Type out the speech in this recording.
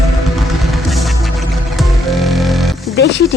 দেশি।